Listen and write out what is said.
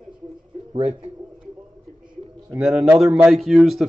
Rick. And then another Mike Hughes to